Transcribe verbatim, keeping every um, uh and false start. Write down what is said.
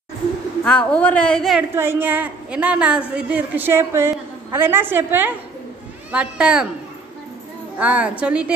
ஆ, ஒவ்வொரு இதை எடுத்து வைங்க. என்னென்ன இது இருக்குது ஷேப்பு? அது என்ன ஷேப்பு? வட்டம். ஆ, சொல்லிட்டே.